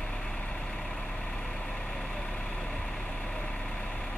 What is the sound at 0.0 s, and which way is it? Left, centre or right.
Vehicle, left.